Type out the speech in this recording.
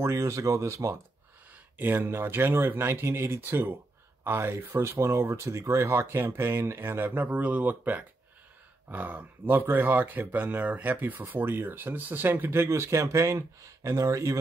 40 years ago this month. In January of 1982, I first went over to the Greyhawk campaign, and I've never really looked back. Love Greyhawk, have been there, happy for 40 years. And it's the same contiguous campaign, and there are even